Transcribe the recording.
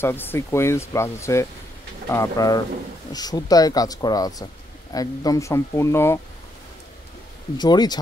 Sequence plus হচ্ছে আপনার সুতায় কাজ করা আছে, একদম সম্পূর্ণ জরি।